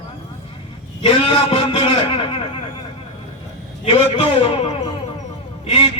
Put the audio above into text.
ಎಲ್ಲ ಬಂಧುಗಳೇ, ಇವತ್ತು ಈ